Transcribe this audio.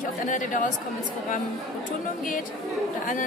Auf der anderen Seite wieder rauskommen, wenn es Foramen rotundum geht. Auf der anderen